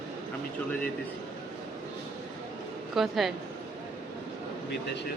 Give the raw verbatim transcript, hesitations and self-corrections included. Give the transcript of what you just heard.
আমি চলে যাইতেছি। কোথায়? বিদেশে।